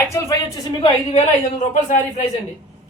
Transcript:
Actual price వచ్చేసి మీకు 5500 రూపాయలు శారీ ప్రైస్ అండి.